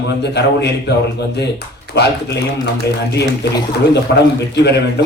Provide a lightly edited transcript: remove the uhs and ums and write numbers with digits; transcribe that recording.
வந்து கரவொலி எழுப்பி அவர்களுக்கு வந்து வாழ்த்துக்களையும் நம்முடைய நன்றியையும் தெரிவித்துக் கொள்வோம். இந்த படம் வெற்றி பெற வேண்டும்.